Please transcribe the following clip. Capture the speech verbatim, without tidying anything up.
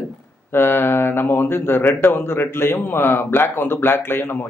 நம்ம வந்து இந்த ரெட்டை வந்து ரெட்லையும் பிளாக்கை வந்து பிளாக்லையும் நம்ம.